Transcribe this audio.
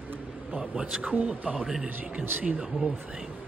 But what's cool about it is you can see the whole thing.